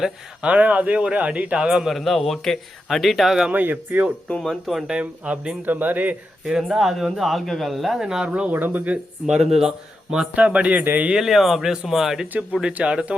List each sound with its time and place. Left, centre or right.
0.4 s a man's voice: right
1.5 s speech: centre
1.9 s speech: centre
3.5 s speech: right
4.4 s speech: centre
4.9 s a man's voice: right
5.6 s speech: right
6.4 s speech: centre
8.3 s a man's voice: right
8.5 s speech: right
9.4 s speech: centre
10.3 s a man's voice: right
11.1 s speech: centre
12.7 s a man's voice: right